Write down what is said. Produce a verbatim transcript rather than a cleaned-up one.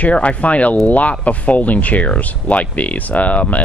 Chair, I find a lot of folding chairs like these. Um,